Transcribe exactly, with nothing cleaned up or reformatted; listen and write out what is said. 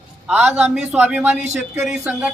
आज आम्ही स्वाभिमानी शेतकरी संघटना.